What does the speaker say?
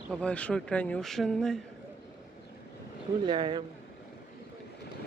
По Большой Конюшенной гуляем.